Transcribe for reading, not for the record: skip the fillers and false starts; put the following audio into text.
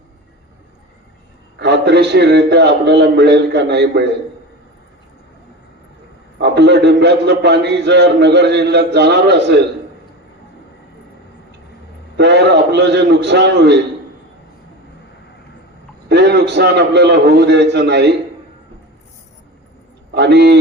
खात्रीशीररित्या आपल्याला मिळेल का नाही मिळेल. आपलं डिंभ्यातलं पाणी जर नगर जिल्ह्यात जाणार असेल तर आपलं जे नुकसान होईल ते नुकसान आपल्याला होऊ द्यायचं नाही. आणि.